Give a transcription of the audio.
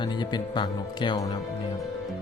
อันนี้จะเป็นปากนกแก้วนะครับนี่ครับ